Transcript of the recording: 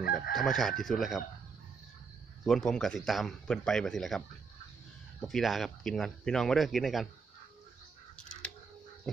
แบบธรรมชาติที่สุดเลยครับ สวนผมก็สิตามเพิ่นไปแบบนี้แหละครับ บักสีดาครับ กินกัน พี่น้องมาเด้อ กินด้วยกัน